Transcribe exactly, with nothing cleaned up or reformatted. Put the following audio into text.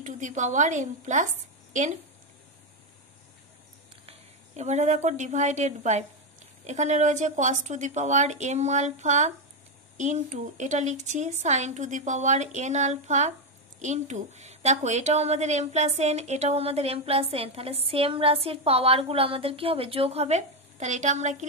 To the power m plus n. এবারে দেখো, divided by এখানে রয়েছে cos to the power m alpha into, এটা লিখছি sine to the power n alpha into, দেখো, এটাও আমাদের M plus N, এটাও আমাদের M plus N, তাহলে সেম রাশির পাওয়ারগুলো আমাদের কি হবে? যোগ হবে। তাহলে এটা আমরা কি